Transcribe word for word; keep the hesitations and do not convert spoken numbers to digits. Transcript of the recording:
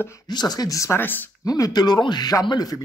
jusqu'à ce qu'elles disparaissent. Nous ne tolérons jamais le féminicide.